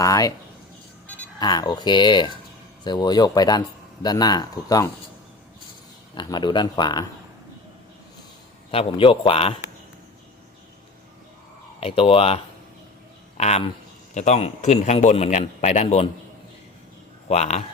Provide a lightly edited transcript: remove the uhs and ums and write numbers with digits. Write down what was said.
าย โอเค servo โยกไปด้านหน้าถูกต้อง อ่ะ มาดูด้านขวา ถ้าผมโยกขวา ไอตัว arm จะต้องขึ้นข้างบนเหมือนกัน ไปด้านบน ขวา